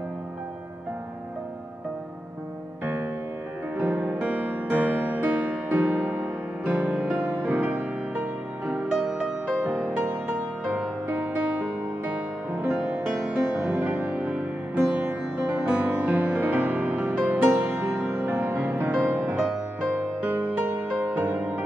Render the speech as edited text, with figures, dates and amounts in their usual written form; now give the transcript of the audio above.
(no speech)